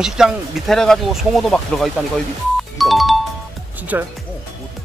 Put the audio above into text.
양식장 밑에 해가지고 송어도 막 들어가 있다니까 여기. 진짜요? 어디?